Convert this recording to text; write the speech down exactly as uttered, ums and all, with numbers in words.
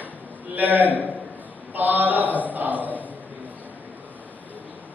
Eleven. Padahastasana.